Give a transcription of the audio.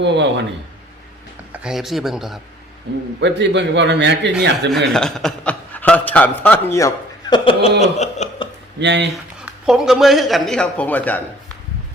บ่เว้าหั่นนี่ ให้ FC เบิ่งตัวครับ FC เบิ่งก็เว้าแล้วแหมคือเงียบซุมื้อนี่ อาจารย์พาเงียบ โอ้ใหญ่ ผมก็เมื่อยคือกันนี่ครับ ผมอาจารย์